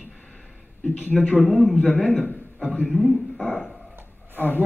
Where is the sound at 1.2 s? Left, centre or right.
Left.